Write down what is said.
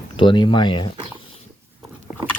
ตัวนี้ไหม้ฮะ